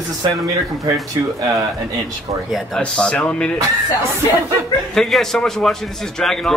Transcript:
Is a centimeter compared to an inch, Corey? Yeah, dumb fuck. A centimeter. Thank you guys so much for watching. This is Dragon.